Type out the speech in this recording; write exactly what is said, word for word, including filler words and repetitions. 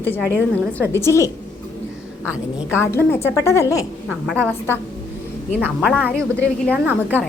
ചാടിയത് നിങ്ങൾ ശ്രദ്ധിച്ചില്ലേ? അതിനേക്കാട്ടിലും മെച്ചപ്പെട്ടതല്ലേ നമ്മുടെ അവസ്ഥ. ഈ നമ്മളാരെയും ഉപദ്രവിക്കില്ല എന്ന് നമുക്കറിയാം.